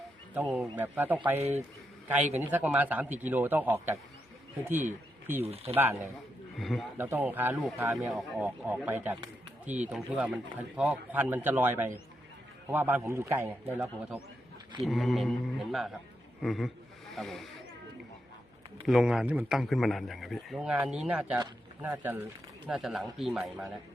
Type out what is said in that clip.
ต้องแบบว่าต้องไปไกลกว่านี้สักประมาณ3-4 กิโลต้องออกจากพื้นที่ที่อยู่ในบ้านเลย เราต้องพาลูกพาเมียออกไปจากที่ตรงที่ว่ามันเพราะควันมันจะลอยไป เพราะว่าบ้านผมอยู่ใกล้ไงได้รับผลกระทบกลิ่นมันเหม็นเหม็นมากครับ อือฮึ ครับผม โรงงานที่มันตั้งขึ้นมานานยังครับพี่ โรงงานนี้น่าจะหลังปีใหม่มาแล้ว